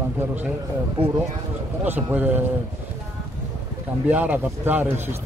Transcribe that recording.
Delantero puro, pero se puede cambiar, adaptar el sistema.